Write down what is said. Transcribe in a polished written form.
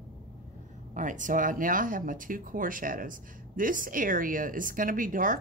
All right, so now I have my two core shadows. This area is going to be dark.